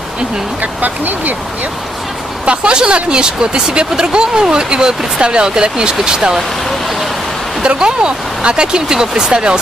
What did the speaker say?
Угу. Как по книге? Нет? Похоже на книжку? Ты себе по-другому его представляла, когда книжку читала? По-другому? А каким ты его представляла?